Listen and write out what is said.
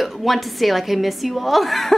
Want to say like I miss you all.